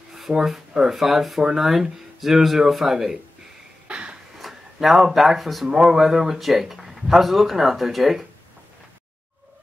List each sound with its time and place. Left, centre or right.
0.1 s speech: centre
3.8 s a sound: right
4.4 s speech: centre